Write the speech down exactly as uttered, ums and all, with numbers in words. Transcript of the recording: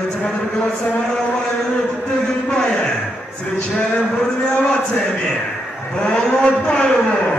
Под руководством Аралбай уулу Тегенбая. Встречаем бурными овациями. Болотбай уулу.